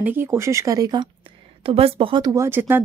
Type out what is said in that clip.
की कोशिश करेगा। तो बस बहुत हुआ, जितना।